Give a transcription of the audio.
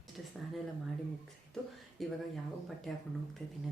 ಅಷ್ಟೇ, ಸ್ನಾನ ಎಲ್ಲ ಮಾಡಿ ಮುಗಿಸಾಯಿತು. ಇವಾಗ ಯಾವ ಬಟ್ಟೆ ಹಾಕೊಂಡು ಹೋಗ್ತಾ ಇದ್ದೀನಿ.